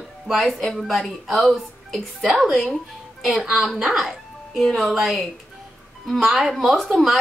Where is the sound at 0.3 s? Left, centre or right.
Centre.